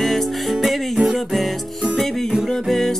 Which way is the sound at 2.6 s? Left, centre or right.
Centre.